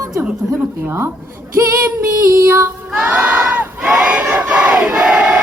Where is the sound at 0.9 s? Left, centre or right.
Right.